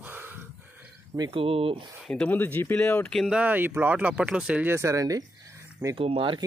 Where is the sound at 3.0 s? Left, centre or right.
Centre.